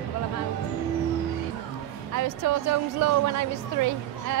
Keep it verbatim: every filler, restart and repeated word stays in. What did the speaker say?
Amount. I was taught Ohm's Law when I was three. Uh,